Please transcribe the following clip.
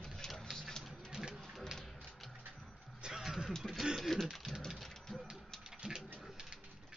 Just.